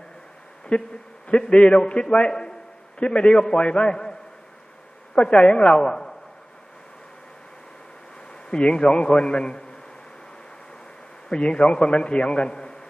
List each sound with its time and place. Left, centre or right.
0.7 s a man's voice: left
5.1 s a man's voice: left
8.3 s a man's voice: centre
11.3 s a man's voice: left